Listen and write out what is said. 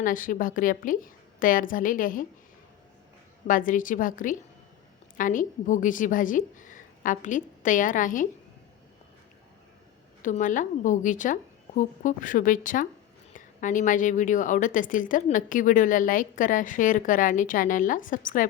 अशी भाकरी आपली तयार झालेली आहे. बाजरीची भाकरी आणि भोगीची भाजी आपली तयार आहे. तुम्हाला भोगीच्या खूप खूप शुभेच्छा. आणि माझे व्हिडिओ आवडत असतील तर नक्की व्हिडिओला लाईक करा, शेअर करा आणि चॅनलला सबस्क्राईब.